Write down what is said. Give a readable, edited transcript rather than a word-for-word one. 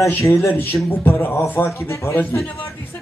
Şeyler için bu para afaki bir para değil.